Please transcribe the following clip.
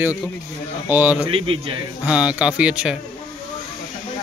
हो तो। और हाँ, काफ़ी अच्छा है।